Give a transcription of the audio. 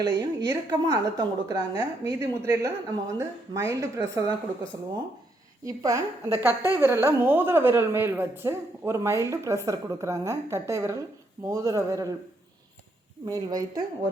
இறுக்கமாக அழுத்தம் கொடுக்குறாங்க. மீதி முத்திரையில் நம்ம வந்து மைல்டு ப்ரெஷர் தான் கொடுக்க சொல்லுவோம். இப்போ அந்த கட்டை விரலை மோதிர விரல் மேல் வச்சு ஒரு மைல்டு ப்ரெஷர் கொடுக்குறாங்க. கட்டை விரல் மோதிர விரல் மேல் வைத்து ஒரு